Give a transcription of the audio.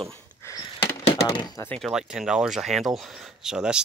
I think they're like $10 a handle, so that's